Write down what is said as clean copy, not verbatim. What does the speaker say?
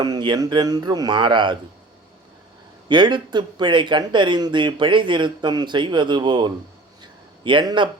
என்றென்றும் மாறாது. எழுத்துப் பிழை கண்டறிந்து பிழை திருத்தம் செய்வது போல் எண்ண.